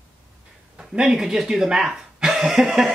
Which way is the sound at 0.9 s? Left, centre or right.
Centre.